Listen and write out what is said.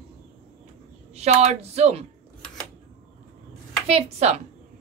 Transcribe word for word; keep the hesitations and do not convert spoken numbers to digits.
Short zoom. Fifth sum.